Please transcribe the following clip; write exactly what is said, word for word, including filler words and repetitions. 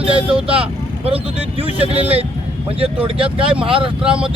द्यायचा होता, परंतु ते देऊ शकले नाहीत. म्हणजे थोडक्यात काय, महाराष्ट्रामध्ये.